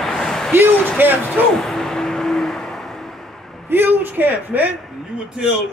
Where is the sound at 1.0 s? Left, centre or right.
Right.